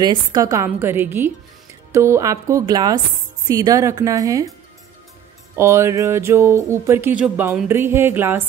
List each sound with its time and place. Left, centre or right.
0.0 s music: centre
5.6 s music: centre